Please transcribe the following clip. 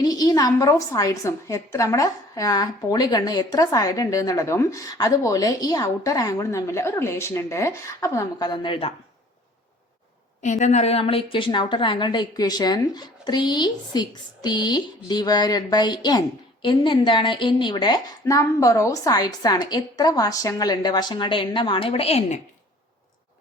ഇനി ഈ number of സൈഡ്സും, എത്ര നമ്മുടെ പോളിഗണ് എത്ര സൈഡ് ഉണ്ട് എന്നുള്ളതും അതുപോലെ ഈ ഔട്ടർ ആംഗിളും തമ്മിൽ ഒരു റിലേഷൻ ഉണ്ട്. അപ്പോൾ നമുക്കതൊന്ന് എഴുതാം. എന്താണെന്നറിയോ? നമ്മൾ equation, outer ആംഗിളിന്റെ equation 360 divided by n. N എന്താണ്? എൻ ഇവിടെ number of sides ആണ്. എത്ര വശങ്ങളുണ്ട്, വശങ്ങളുടെ എണ്ണമാണ് ഇവിടെ എൻ.